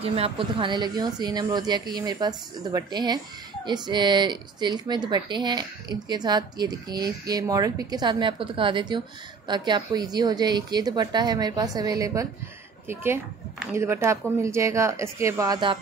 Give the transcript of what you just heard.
ये मैं आपको दिखाने लगी हूँ सीन अमरोजिया के। ये मेरे पास दुपट्टे हैं, ये सिल्क में दुपट्टे हैं। इनके साथ ये देखिए, ये मॉडल पिक के साथ मैं आपको दिखा देती हूँ ताकि आपको इजी हो जाए। एक ये दुपट्टा है मेरे पास अवेलेबल, ठीक है, ये दुपट्टा आपको मिल जाएगा। इसके बाद आप।